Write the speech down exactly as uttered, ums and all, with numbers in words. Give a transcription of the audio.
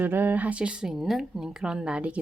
하실 수 있는 그런 날이기도.